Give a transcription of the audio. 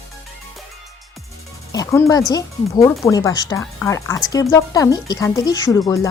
এখন বাজে ভোর 4:45, আর আজকের ব্লগটা আমি এখান থেকেই শুরু করলাম।